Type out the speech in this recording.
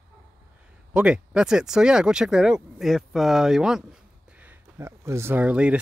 Okay, that's it. So yeah, go check that out if you want. That was our latest.